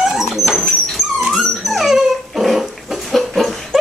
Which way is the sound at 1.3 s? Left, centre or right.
Centre.